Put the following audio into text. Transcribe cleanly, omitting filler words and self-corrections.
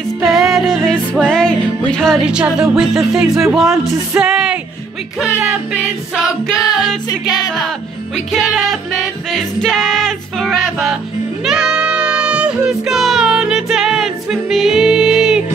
It's better this way. We'd hurt each other with the things we want to say. We could have been so good together. We could have lived this dance forever. Now who's gonna dance with me?